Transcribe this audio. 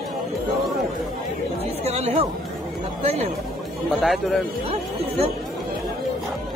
25 करा ले हो, लगता ही ले हो। बताए तो रहे।